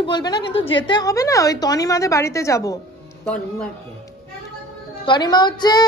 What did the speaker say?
বলবে না, কিন্তু যেতে হবে না, ওই তনিমাদের বাড়িতে যাব। তনিমা হচ্ছে